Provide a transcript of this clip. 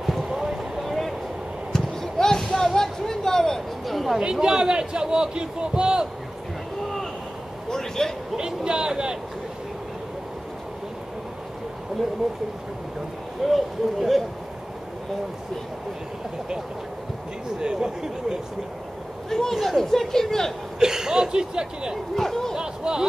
Is it right, direct or indirect? Indirect at walking football. What is it? Indirect. They won't let me take it, Ref. Marty's taking it. That's why.